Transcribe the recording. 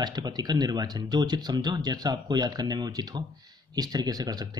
राष्ट्रपति का निर्वाचन, जो उचित समझो, जैसा आपको याद करने में उचित हो, इस तरीके से कर सकते हैं।